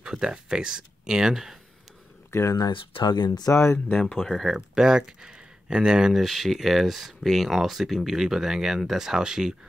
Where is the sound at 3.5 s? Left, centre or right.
Left.